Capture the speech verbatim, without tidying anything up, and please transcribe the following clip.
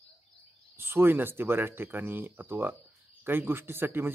सोय नसते बऱ्याच ठिकाणी अथवा काही गोष्टीसाठी म्हणजे.